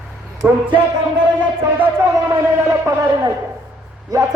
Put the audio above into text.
तुमच्या कामगारांना 14-14 महिने झाला पगारी नाही. याचा.